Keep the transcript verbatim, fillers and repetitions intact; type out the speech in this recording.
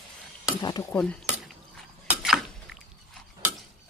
นี่ค่ะทุกคน